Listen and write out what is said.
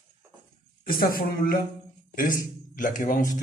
Esta fórmula es la que vamos a